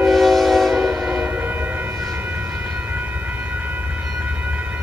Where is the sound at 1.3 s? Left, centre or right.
Right.